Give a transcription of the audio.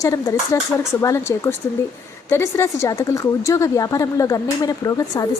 ధనుసు రాశి వారికి శుభాలను చేకూరుస్తుంది. ధనుసు రాశి జాతకులకు ఉద్యోగ వ్యాపారంలో గణనీయమైన పురోగతి సాధిస్తారు.